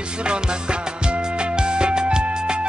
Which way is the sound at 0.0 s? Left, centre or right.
Right.